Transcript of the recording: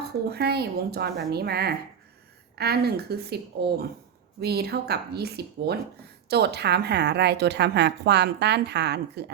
ครูให้วงจรแบบนี้มา R1 คือ 10 โอห์ม V เท่ากับ 20 โวลต์ โจทย์ถามหาอะไร โจทย์ถามหาความต้านทานคือ